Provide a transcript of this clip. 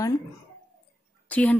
300.